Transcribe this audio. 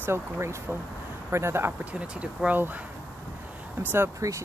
So grateful for another opportunity to grow. I'm so appreciative.